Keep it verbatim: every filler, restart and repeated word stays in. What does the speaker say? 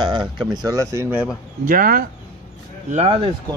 Camisola así nueva. Ya la desconocimos.